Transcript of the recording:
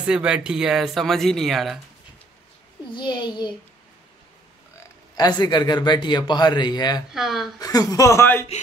ऐसे बैठी है, समझ ही नहीं आ रहा। ये ऐसे कर कर बैठी है, पढ़ रही है। हाँ। भाई।